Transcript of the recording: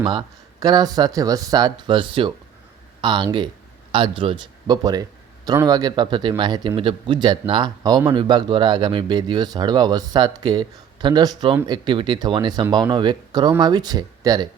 માં કરા સાથે વરસાદ વરસ્યો. આ અંગે આજરોજ બપોરે 3 વાગે પ્રાપ્ત થતી માહિતી મુજબ ગુજરાતના હવામાન વિભાગ દ્વારા આગામી 2 દિવસ હળવા વરસાદ કે થંડરસ્ટોર્મ એક્ટિવિટી થવાની સંભાવના વ્યક્ત કરવામાં આવી છે. ત્યારે.